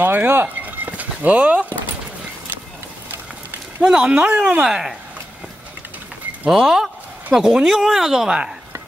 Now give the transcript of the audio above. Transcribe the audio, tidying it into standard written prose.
何や？お？お前なんなんやお前。お？お前ここ日本やぞお前。